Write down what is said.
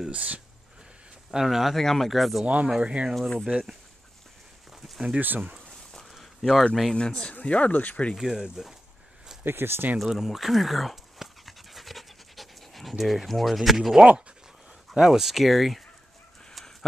I don't know. I think I might grab the lawnmower here in a little bit and do some yard maintenance. The yard looks pretty good, but it could stand a little more. Come here, girl. There's more of the evil. Whoa! That was scary.